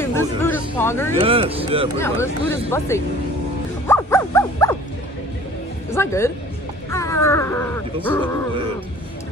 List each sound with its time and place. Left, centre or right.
0.0 s speech: centre
1.2 s speech: centre
2.0 s speech: centre
3.8 s dog: centre
5.9 s speech: centre